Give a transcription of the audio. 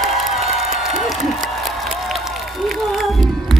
Thank you.